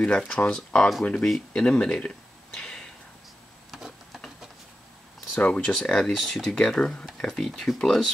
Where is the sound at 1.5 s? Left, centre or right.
Centre.